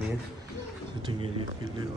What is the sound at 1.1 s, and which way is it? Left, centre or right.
Speech, centre.